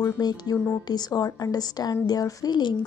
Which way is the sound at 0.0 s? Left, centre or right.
Left.